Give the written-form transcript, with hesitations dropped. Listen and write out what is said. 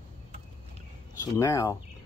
So now